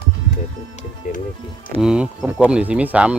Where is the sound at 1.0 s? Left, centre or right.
Left.